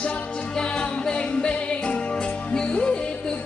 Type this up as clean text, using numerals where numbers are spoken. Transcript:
Shut you down, bang, bang. You hit the